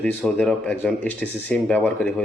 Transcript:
যদি সৌদি আরব একজন এসটিসি সিম ব্যবহারকারী হয়ে।